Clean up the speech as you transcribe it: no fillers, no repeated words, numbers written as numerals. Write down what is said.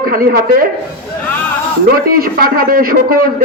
খালি হাতে নোটিশ পাঠাবে, শোকজ।